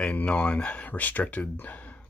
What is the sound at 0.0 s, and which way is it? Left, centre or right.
Speech, centre.